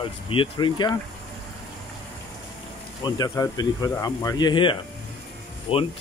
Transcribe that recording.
Als Biertrinker. Und deshalb bin ich heute Abend mal hierher. Und